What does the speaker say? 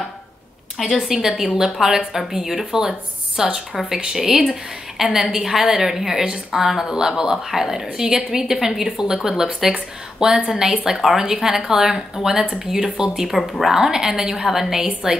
I just think that the lip products are beautiful. It's such perfect shades. And then the highlighter in here is just on another level of highlighters. So you get three different beautiful liquid lipsticks. One that's a nice like orangey kind of color, one that's a beautiful deeper brown, and then you have a nice like